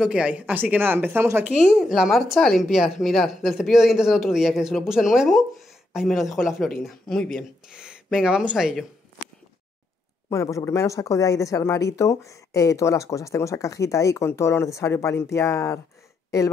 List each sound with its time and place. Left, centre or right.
0.0 s speech: centre; by 1.4 s right
1.4 s speech: centre
10.3 s speech: left